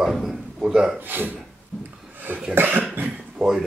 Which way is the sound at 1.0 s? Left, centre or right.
Right.